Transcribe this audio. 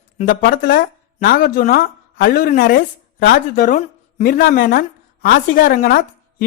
இந்த படத்துல நாகார்ஜுனா, அல்லூரி நரேஷ், ராஜ் தருண், மிர்னா மேனன், ஆசிகா ரங்கநாத்,